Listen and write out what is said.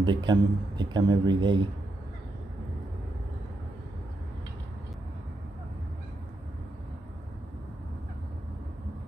They come every day.